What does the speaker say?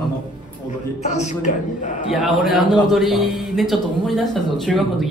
あの踊り。確かにな。いや、俺あの踊りね、ちょっと思い出したぞ。中学校の時。